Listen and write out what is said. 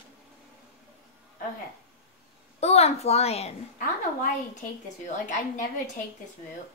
Okay. Ooh, I'm flying. I don't know why you take this route. Like, I never take this route.